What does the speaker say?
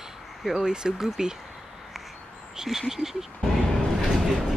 You're always so goopy.